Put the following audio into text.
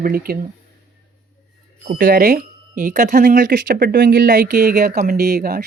വിളിക്കുന്നു. കൂട്ടുകാരെ, ഈ കഥ നിങ്ങൾക്ക് ഇഷ്ടപ്പെട്ടുവെങ്കിൽ ലൈക്ക് ചെയ്യുക, കമൻറ്റ് ചെയ്യുക.